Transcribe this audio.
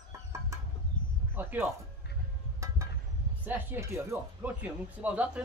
Aqui, ó. Certinho aqui, ó, viu? Prontinho, não precisa usar trem.